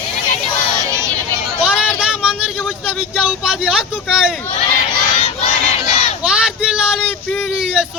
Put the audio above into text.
పోరాడదాం అందరికీ ఉచిత విద్యా ఉపాధి హక్కుకై. వర్ధిల్లాలి పీడిఎస్.